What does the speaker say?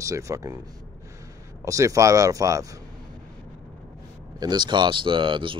I'll say 5 out of 5. And this cost, this